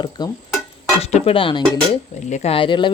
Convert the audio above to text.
എല്ലാവർക്കും ഇഷ്ടപ്പെടുകയാണെങ്കിൽ വലിയ കാര്യമുള്ള.